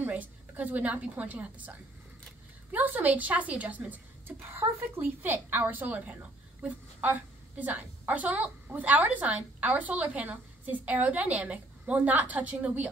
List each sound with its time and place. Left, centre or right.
0.1 s a woman's voice: right
4.4 s a woman's voice: right